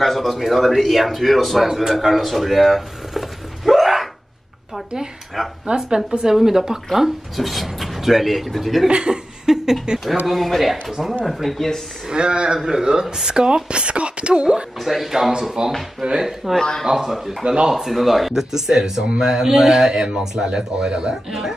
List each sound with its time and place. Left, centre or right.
0.0 s a man's voice: centre
1.8 s a sound: centre
5.4 s speech: centre
5.8 s a man's voice: centre
8.8 s laughter: right
10.2 s a man's voice: centre
11.2 s a man's voice: centre
12.1 s speech: right
14.8 s a man's voice: centre
15.0 s speech: centre
20.3 s speech: right
21.3 s speech: centre